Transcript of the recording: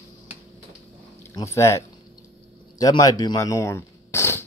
In fact, that might be my norm.